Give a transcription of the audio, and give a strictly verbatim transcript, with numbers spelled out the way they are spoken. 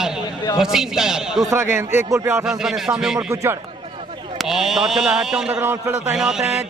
वसीम तैयार। दूसरा गेंद, एक बॉल पे आठ रन बने, सामने उमर गुज्जर। शॉट चला है, down the ground, fielder तैनात हैं।